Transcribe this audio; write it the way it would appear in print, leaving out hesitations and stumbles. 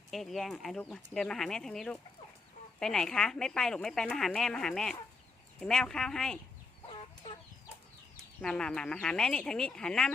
เอกแย่งอ่ะลูกมาเดินมาหาแม่ทางนี้ลูก ไปไหนคะ ไม่ไปลูกไม่ไปมาหาแม่มาหาแม่ เดี๋ยวแม่เอาข้าวให้ มามามามาหาแม่นี่ทางนี้หันหน้ามา